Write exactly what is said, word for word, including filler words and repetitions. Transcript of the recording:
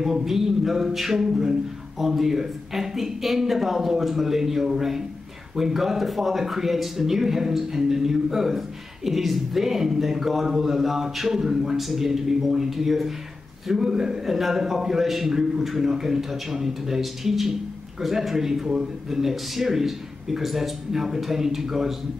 Will be no children on the earth. At the end of our Lord's millennial reign, when God the Father creates the new heavens and the new earth, it is then that God will allow children once again to be born into the earth through another population group, which we're not going to touch on in today's teaching, because that's really for the next series, because that's now pertaining to God's